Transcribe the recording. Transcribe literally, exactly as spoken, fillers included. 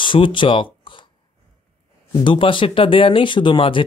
সূচক। দুপাশেরটা দেয়া নেই, শুধু মাঝে।